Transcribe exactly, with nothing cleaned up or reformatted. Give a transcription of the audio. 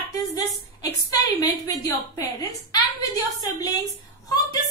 Practice this experiment with your parents and with your siblings. Hope to